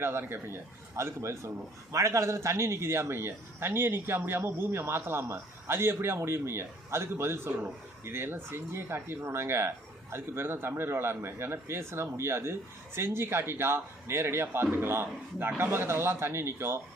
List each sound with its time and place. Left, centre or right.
0.0 s a man's voice: right